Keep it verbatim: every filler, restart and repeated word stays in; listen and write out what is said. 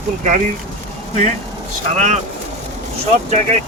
গাড়িতে সারা সব জায়গায়।